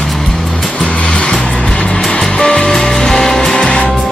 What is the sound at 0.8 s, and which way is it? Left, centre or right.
Vehicle, centre.